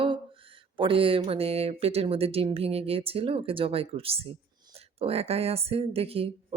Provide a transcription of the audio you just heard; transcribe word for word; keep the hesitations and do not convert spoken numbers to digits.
পরে মানে পেটের মধ্যে ডিম ভেঙে গিয়েছিল, ওকে জবাই করছি। তো একাই আছে, দেখি।